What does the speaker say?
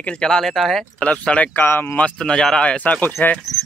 चला लेता है। मतलब सड़क का मस्त नज़ारा ऐसा कुछ है।